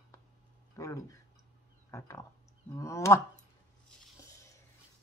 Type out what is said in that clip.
Heel lief. Ja toch. Mwah.